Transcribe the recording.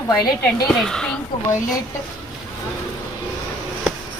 Violet అండి, red, pink, violet.